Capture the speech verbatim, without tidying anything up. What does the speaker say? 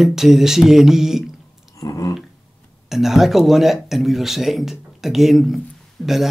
To the C N E, Mm-hmm. and the Hackle won it, and we were second. Again, by